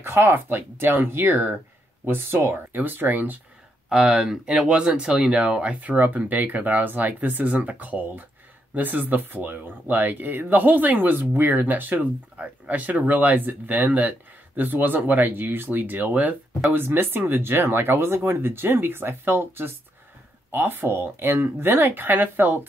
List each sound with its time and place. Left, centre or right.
0.0 s speech: right
3.9 s speech: centre